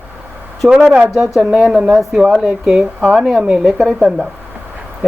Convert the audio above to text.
ಚೋಳರಾಜ ಚೆನ್ನಯ್ಯನನ್ನ ಶಿವಾಲಯಕ್ಕೆ ಆನೆಯ ಮೇಲೆ ಕರೆತಂದ.